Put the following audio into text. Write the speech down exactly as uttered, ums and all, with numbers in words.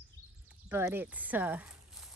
But it's uh,